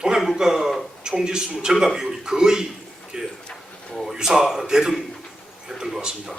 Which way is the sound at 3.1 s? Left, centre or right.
Centre.